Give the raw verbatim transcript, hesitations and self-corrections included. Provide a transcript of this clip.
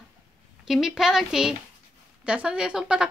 Give me penalty. 자, 선생님 손바닥.